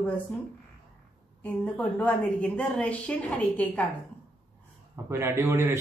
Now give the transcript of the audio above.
വ്യൂവേഴ്സിനും ഇന്ന് കൊണ്ടുവന്നിരിക്കുന്നത് Russian honey കേക്കാണ്. അപ്പോൾ ഒരു അടിപൊളി.